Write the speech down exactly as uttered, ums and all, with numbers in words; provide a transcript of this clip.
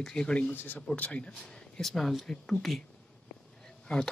रेकर्डिङको चाहिँ सपोर्ट छैन। यसमा हजुरले टु के।